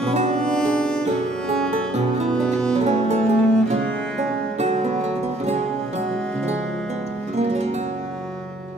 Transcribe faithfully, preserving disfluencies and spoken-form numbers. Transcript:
(no speech)